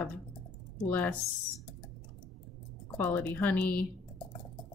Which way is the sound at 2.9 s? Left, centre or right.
Left.